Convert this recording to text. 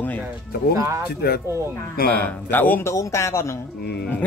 តាអួង បាទ តាអួង តាអួងតាគាត់ហ្នឹង។